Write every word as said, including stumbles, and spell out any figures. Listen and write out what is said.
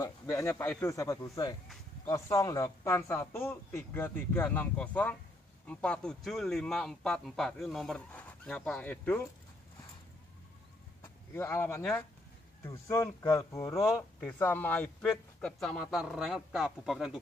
W A-nya Pak Edo, sahabat bonsai, nol delapan satu tiga tiga enam nol empat tujuh lima empat empat, itu nomornya Pak Edo. Itu alamatnya Dusun Galboro, Desa Maibit, Kecamatan Rengel, Kabupaten Tuban.